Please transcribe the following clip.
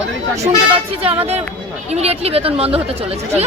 শুনতে পাচ্ছি যে আমাদের ইমিডিয়েটলি বেতন বন্ধ হতে চলেছে, ঠিক।